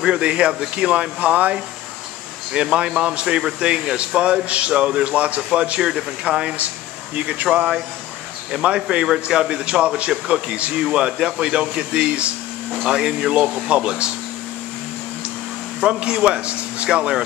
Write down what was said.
Here they have the key lime pie, and my mom's favorite thing is fudge, so there's lots of fudge here, different kinds you can try. And my favorite's got to be the chocolate chip cookies. You definitely don't get these in your local Publix. From Key West, Scott Larra.